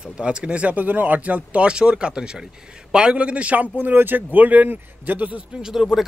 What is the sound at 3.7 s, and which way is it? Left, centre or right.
A man's voice, right.